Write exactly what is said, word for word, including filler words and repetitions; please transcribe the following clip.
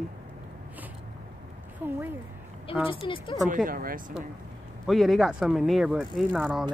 From where? It was Huh? just in the store. From Kent. Oh yeah, they got some in there, but they not all.